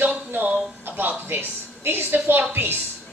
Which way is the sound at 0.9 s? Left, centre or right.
Right.